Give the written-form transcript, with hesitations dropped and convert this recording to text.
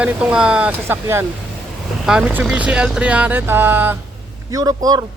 Ganitong sasakyan. Mitsubishi L300, Euro 4.